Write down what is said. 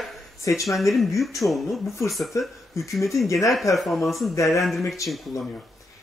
Seçmenlerin büyük çoğunluğu bu fırsatı hükümetin genel performansını değerlendirmek için kullanıyor.